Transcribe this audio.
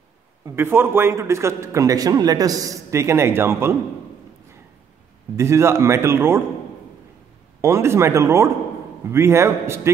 Before going to discuss conduction, let us take an example. This is a metal rod. On this metal rod, we have stick.